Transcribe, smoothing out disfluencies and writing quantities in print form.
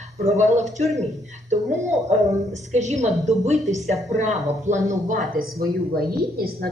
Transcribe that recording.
Провела в тюрмі. Тому, скажімо, добитися права планувати свою вагітність на